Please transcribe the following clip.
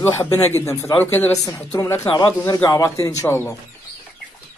بيبقوا حابينها جدا. فتعالوا كده بس نحط لهم الأكل مع بعض ونرجع مع بعض تاني ان شاء الله.